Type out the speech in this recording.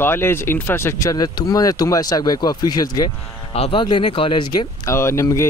College infrastructure ಅಂದರೆ ತುಂಬ ಅಂದರೆ ತುಂಬ ಇಷ್ಟ ಆಗಬೇಕು ಅಫಿಷಿಯಲ್ಸ್ಗೆ. ಆವಾಗಲೇ ಕಾಲೇಜ್ಗೆ ನಮಗೆ.